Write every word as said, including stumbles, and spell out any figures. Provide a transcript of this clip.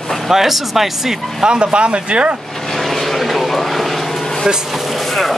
All right, this is my seat. I'm the bombardier. This.